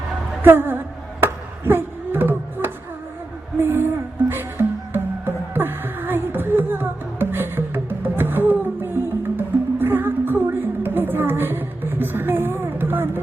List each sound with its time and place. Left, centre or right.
0.4 s a woman's voice: right
1.2 s a sound: right
3.6 s speech: right
4.3 s music: right